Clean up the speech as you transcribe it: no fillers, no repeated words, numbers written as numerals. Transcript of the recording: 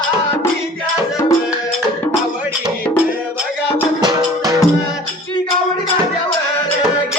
पित्या सर्व कावडीत बघा बसून, ती कावड खांद्यावर.